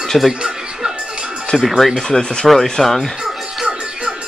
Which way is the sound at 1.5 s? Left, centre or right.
Centre.